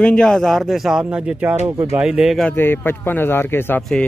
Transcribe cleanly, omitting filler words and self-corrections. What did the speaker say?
55,000 के हिसाब ना जो चारों कोई भाई लेगा तो 55,000 के हिसाब से।